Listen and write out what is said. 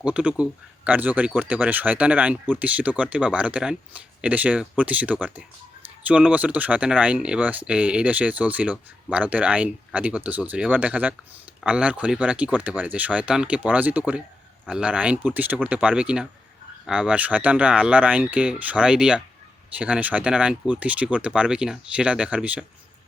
কতটুকু কার্যকারী করতে পারে শয়তানের আইন প্রতিষ্ঠিত করতে বা ভারতের আইন এদেশে প্রতিষ্ঠিত করতে। 54 বছর তো শয়তানের আইন এবার এই দেশে চলছিল, ভারতের আইন আধিপত্য চলছিল। এবার দেখা যাক আল্লাহর খলিফারা কি করতে পারে, যে শয়তানকে পরাজিত করে আল্লাহর আইন প্রতিষ্ঠা করতে পারবে কি না, আবার শয়তানরা আল্লাহর আইনকে সরাই দিয়া সেখানে শয়তানের আইন প্রতিষ্ঠা করতে পারবে কি না, সেটা দেখার বিষয়।